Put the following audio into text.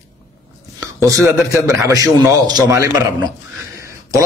Oo sidaa darteed ban Xabashi noo Soomaali ma rabno.